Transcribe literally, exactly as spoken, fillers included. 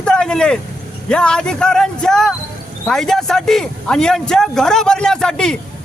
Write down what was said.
राहिलेले आहेत. या अधिकाऱ्यांच्या फायद्यासाठी आणि यांच्या घरं भरण्यासाठी.